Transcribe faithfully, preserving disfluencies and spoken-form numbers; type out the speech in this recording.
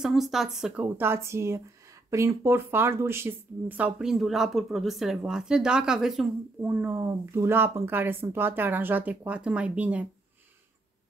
Să nu stați să căutați prin portfarduri și, sau prin dulapuri produsele voastre. Dacă aveți un, un dulap în care sunt toate aranjate, cu atât mai bine.